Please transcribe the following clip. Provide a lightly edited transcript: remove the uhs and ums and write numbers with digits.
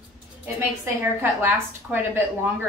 It makes the haircut last quite a bit longer.